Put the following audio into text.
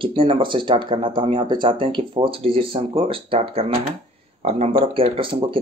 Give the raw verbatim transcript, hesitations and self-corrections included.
कितने नंबर से स्टार्ट करना है। तो हम यहाँ पे चाहते हैं कि फोर्थ डिजिट से हमको स्टार्ट करना है और number of characters हमको।